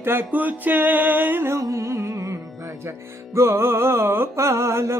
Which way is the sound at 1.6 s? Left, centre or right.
Right.